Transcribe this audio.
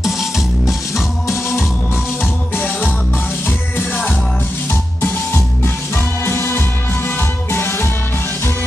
No vea la panquera, no vea la panquera.